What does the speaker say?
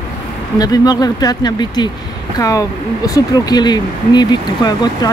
Da bi mogla pratnja biti kao suprug ili nije bitno koja god.